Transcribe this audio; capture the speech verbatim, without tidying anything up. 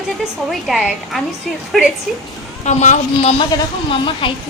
যেতে সবাই টায়ার্ড, আমি শুয়ে পড়েছি। আর মা মাম্মাকে দেখো, মাম্মা হাই।